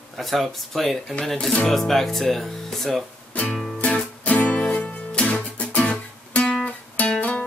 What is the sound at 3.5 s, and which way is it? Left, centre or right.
Music, centre.